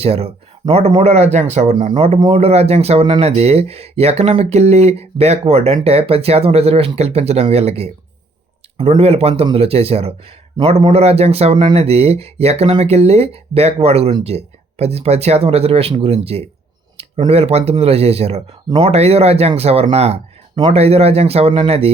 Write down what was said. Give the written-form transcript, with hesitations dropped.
103వ రాజ్యాంగ సవరణ. 103వ రాజ్యాంగ సవరణ అనేది ఎకనామికల్లీ బ్యాక్వర్డ్ అంటే 10% రిజర్వేషన్ కల్పించడం వీళ్ళకి 2019లో చేశారు. 103వ రాజ్యాంగ సవరణ అనేది ఎకనామికల్లీ బ్యాక్వర్డ్ గురించి 10% రిజర్వేషన్ గురించి 2019లో చేశారు. 105వ రాజ్యాంగ సవరణ. 105వ రాజ్యాంగ సవరణ అనేది.